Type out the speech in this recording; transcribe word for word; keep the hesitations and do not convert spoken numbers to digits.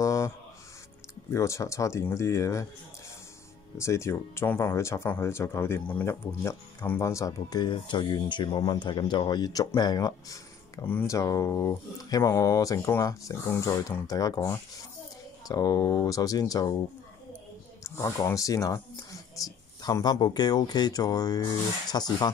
啦，呢個插插電嗰啲嘢咧，四條裝翻去，插翻去就搞掂，咁樣一換一，冚翻晒部機咧，就完全冇問題，咁就可以續命啦。咁就希望我成功啊！成功再同大家講啊。就首先就講一講先嚇，冚翻部機 OK，再測試翻。